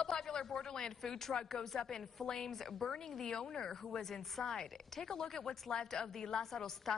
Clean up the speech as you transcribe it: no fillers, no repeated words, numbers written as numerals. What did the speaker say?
A popular Borderland food truck goes up in flames, burning the owner who was inside. Take a look at what's left of the Lazaros.